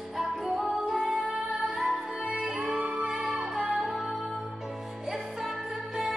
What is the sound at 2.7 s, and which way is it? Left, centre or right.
Music, right.